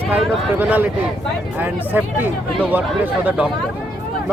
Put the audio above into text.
Kind of criminality and safety in the workplace for the doctor.